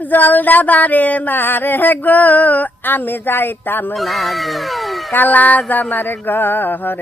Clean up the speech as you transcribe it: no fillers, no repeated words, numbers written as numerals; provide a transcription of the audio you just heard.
জলদা বারে মারে গো, আমি যাইতাম না গো কালা জামার গহরে।